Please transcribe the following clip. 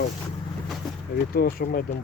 Від того, що медом.